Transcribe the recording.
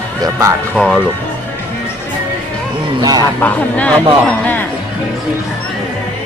เดี๋ยวปาดคอลูก ทำหน้าทำหน้า